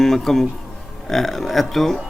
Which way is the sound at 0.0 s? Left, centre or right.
Centre.